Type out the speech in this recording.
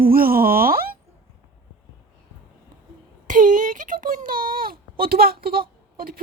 뭐야? 되게 좋아 보인다. 두바 그거 어디.